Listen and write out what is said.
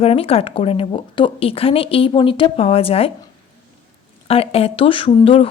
এবার আমি কাট করে নেব। তো এখানে এই পনিরটা পাওয়া যায় আর এত সুন্দর।